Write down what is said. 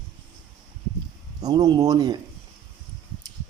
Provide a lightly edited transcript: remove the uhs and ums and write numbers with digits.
ของลุงหมูนี่